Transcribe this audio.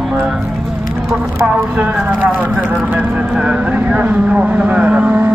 Een korte pauze en dan gaan we verder met het 3 uur cross gebeuren.